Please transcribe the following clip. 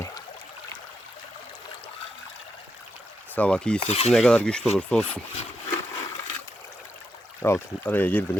Savak iyiyse su ne kadar güçlü olursa olsun. Altın araya girdi mi?